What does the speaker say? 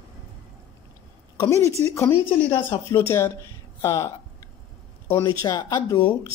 Community leaders have floated Onicha Ado